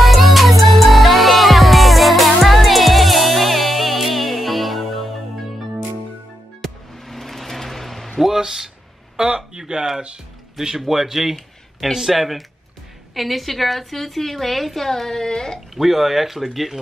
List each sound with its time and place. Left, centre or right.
0.0 s music: centre
6.6 s music: centre
9.5 s a sound: right
10.9 s a woman's voice: centre; by 15.6 s left
15.7 s a woman's voice: centre